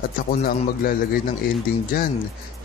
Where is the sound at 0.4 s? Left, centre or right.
Left.